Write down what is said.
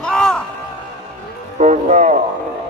Kosong.